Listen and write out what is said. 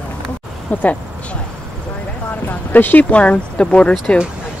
What's that? The sheep learn the borders too.